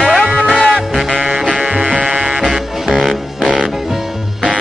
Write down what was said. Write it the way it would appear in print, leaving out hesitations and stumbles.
Everett.